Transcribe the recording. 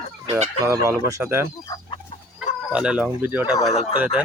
তবে আপনারা ভালোবাসা দেন, তাহলে লং ভিডিওটা ভাইরাল করে দেন।